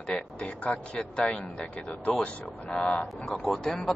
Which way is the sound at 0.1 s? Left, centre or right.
Centre.